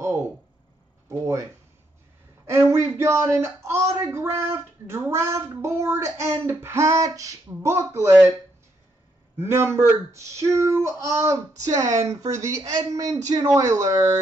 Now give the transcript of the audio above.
Oh, boy. And we've got an autographed draft board and patch booklet, number 2 of 10 for the Edmonton Oilers.